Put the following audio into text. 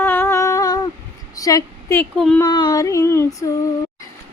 శక్తి కుమారించు.